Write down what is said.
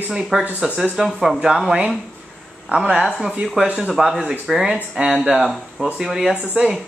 Recently purchased a system from Jonwayne. I'm going to ask him a few questions about his experience, and we'll see what he has to say.